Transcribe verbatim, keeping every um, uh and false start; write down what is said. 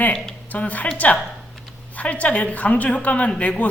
저는 살짝 살짝 이렇게 강조 효과만 내고.